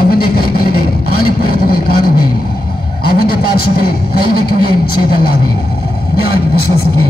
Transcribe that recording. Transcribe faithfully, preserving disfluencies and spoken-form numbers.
അവന്റെ കൈകളിലെ ആണിപ്പഴുതുകൾ കാണുകയും അവന്റെ പാർശ്വത്തിൽ കൈവയ്ക്കുകയും ചെയ്തല്ലാതെ ഞാൻ വിശ്വസിക്കുകയില്ല.